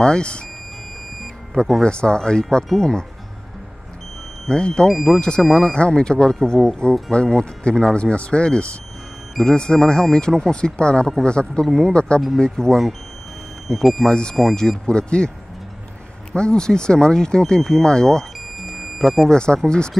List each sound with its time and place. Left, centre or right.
0.0 s speech: centre
1.8 s speech: centre
4.5 s speech: centre
4.8 s speech: centre
5.2 s speech: centre
14.0 s speech: centre
16.3 s speech: centre
18.8 s music: centre
19.2 s speech: centre